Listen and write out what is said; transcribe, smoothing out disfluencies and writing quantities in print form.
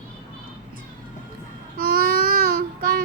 อ๋อก็